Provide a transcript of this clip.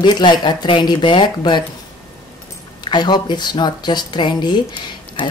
Bit like a trendy bag, but I hope it's not just trendy. I